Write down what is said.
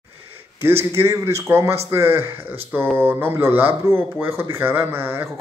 Κυρίες και κύριοι, βρισκόμαστε στον Όμιλο Λάμπρου, όπου έχω τη χαρά να έχω